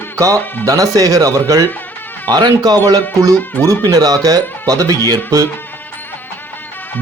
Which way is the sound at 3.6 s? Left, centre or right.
Right.